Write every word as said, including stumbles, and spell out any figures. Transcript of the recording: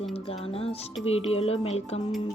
గానా. First వీడియోలో welcome.